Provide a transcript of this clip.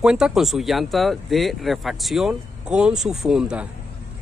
Cuenta con su llanta de refacción con su funda.